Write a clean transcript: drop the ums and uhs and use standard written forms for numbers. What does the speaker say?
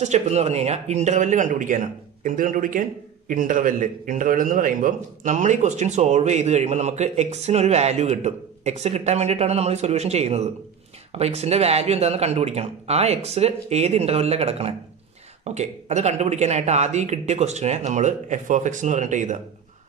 Step എന്ന് പറഞ്ഞു കഴിഞ്ഞാൽ ഇന്റർവെല്ല് കണ്ടുപിടിക്കാനാണ്. എന്ത് കണ്ടുപിടിക്കാൻ? ഇന്റർവെല്ല്. ഇന്റർവെൽ എന്ന് പറയുമ്പോൾ നമ്മൾ ഈ ക്വസ്റ്റ്യൻ സോൾവ് ചെയ്ത് കഴിയുമ്പോൾ നമുക്ക് എക്സിനൊരു വാല്യൂ കിട്ടും. എക്സ് കിട്ടാൻ വേണ്ടിയിട്ടാണ് നമ്മൾ ഈ സൊല്യൂഷൻ ചെയ്യുന്നത്. അപ്പോൾ എക്സിന്റെ വാല്യൂ എന്താണെന്ന് കണ്ടുപിടിക്കണം. ആ എക്സ് ഏത് ഇന്റർവെല്ലിലാണ് കിടക്കണേ. ഓക്കെ, അത് കണ്ടുപിടിക്കാനായിട്ട് ആദ്യം ഈ കിട്ടിയ ക്വസ്റ്റിനെ നമ്മൾ F of X എന്ന് പറഞ്ഞിട്ട് എഴുതുക.